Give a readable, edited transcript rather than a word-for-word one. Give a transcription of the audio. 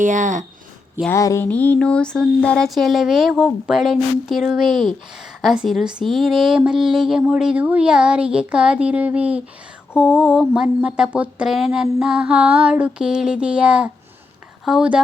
ಯಾರೇ ನೀನು ಸುಂದರ ಚೆಲುವೆ, ಒಬ್ಬಳೆ ನಿಂತಿರುವೆ, ಹಸಿರು ಸೀರೆ ಮಲ್ಲಿಗೆ ಮುಡಿದು ಯಾರಿಗೆ ಕಾದಿರುವೆ? ಓ ಮನ್ಮಥ ಪುತ್ರನೇ, ನನ್ನ ಹಾಡು ಕೇಳಿದೆಯಾ? ಹೌದಾ?